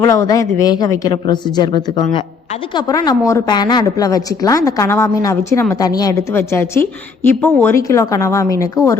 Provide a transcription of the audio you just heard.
இவ்வளவுதான் இது வேக வைக்கிற ப்ரொசீஜர் பார்த்துக்கோங்க. அதுக்கப்புறம் நம்ம ஒரு பேனை அடுப்பில் வச்சுக்கலாம். இந்த கனவா மீன் அவிச்சு நம்ம தனியாக எடுத்து வச்சாச்சு. இப்போ 1 கிலோ கனவா மீனுக்கு ஒரு